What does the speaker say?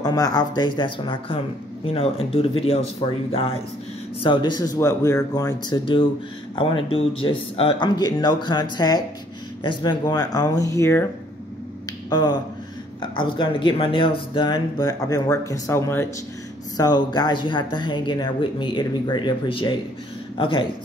On my off days, that's when I come, you know, and do the videos for you guys. So this is what we're going to do. I want to do just, I'm getting no contact that's been going on here. I was going to get my nails done, but I've been working so much. So guys, you have to hang in there with me. It'll be greatly appreciated. Okay.